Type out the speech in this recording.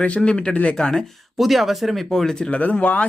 ലിമിറ്റഡിലേക്കാണ് പുതിയ അവസരം ഇപ്പോൾ വിളിച്ചിട്ടുള്ളത്. അതും.